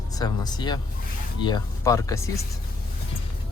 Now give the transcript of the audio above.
Це в нас є. Є Park Assist.